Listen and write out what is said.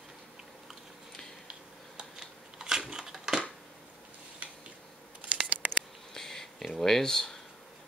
Anyways.